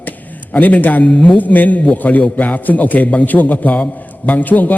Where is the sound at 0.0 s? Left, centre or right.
Left.